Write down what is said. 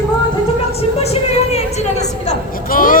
대통령 집무실을 향해 행진하겠습니다.